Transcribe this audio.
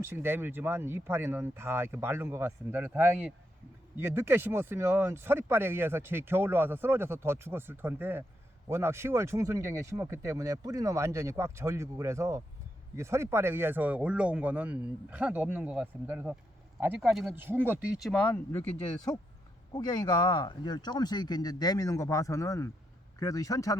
조금씩 내밀지만 이파리는 다 이렇게 마른 것 같습니다. 그래서 다행히 이게 늦게 심었으면 서릿발에 의해서 제 겨울로 와서 쓰러져서 더 죽었을 텐데 워낙 10월 중순경에 심었기 때문에 뿌리는 완전히 꽉 절리고 그래서 이게 서릿발에 의해서 올라온 거는 하나도 없는 것 같습니다. 그래서 아직까지는 죽은 것도 있지만 이렇게 이제 속 꼬갱이가 이제 조금씩 이렇게 이제 내미는 거 봐서는 그래도 현찬.